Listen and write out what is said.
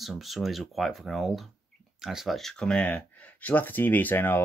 Some of these were quite fucking old. And so she come in here. She left the TV saying, oh,